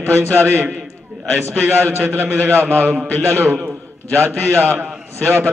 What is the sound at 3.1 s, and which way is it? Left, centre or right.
A man's voice, right.